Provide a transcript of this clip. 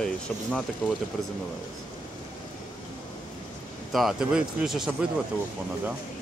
Щоб знати, коли ти приземлилась. Так, ти відключиш обидва телефони, так? Да?